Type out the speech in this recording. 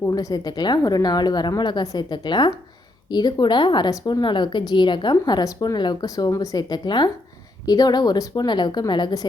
பூண்டு சேர்த்துக்கலாம். ஒரு 4 வரமிளகா சேர்த்துக்கலாம். இது கூட அரை ஸ்பூன் அளவுக்கு ஜீரகம், அரை ஸ்பூன் அளவுக்கு சோம்பு சேர்த்துக்கலாம். இதோட ஒரு ஸ்பூன் அளவுக்கு மிளகு.